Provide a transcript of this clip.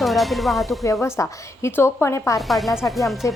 शहरातील वाहतूक व्यवस्था ही चोखपणे पार पाडण्यासाठी आमचे.